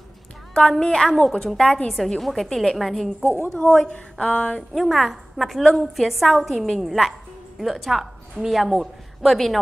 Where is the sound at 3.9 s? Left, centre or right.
Centre.